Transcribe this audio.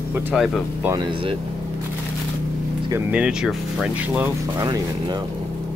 What type of bun is it? It's got a miniature French loaf? I don't even know.